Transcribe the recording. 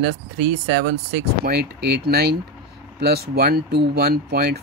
376.89 plus 121.